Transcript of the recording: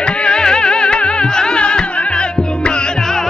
तुम्हारा।